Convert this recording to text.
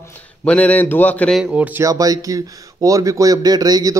बने रहें, दुआ करें। और शिहाब भाई की और भी कोई अपडेट रहेगी तो।